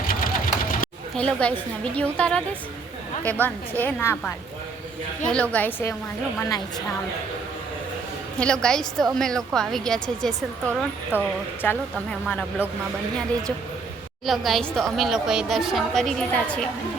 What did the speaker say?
Hello ગાઈસને video ઉતારવા દેશ કે બંધ છે? ના પાડે. હેલો ગાઈસ, એમાં જો મનાય છે આમ. હેલો ગાઈસ, તો અમે લોકો આવી ગયા છે જેસલ તોરણ. તો ચાલો, તમે અમારા બ્લોગમાં બન્યા રહેજો. હેલો ગાઈસ, તો અમે લોકોએ દર્શન કરી લીધા છે અને